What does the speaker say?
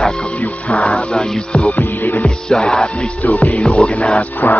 A few times I used to be living this life, mixed up in organized crime.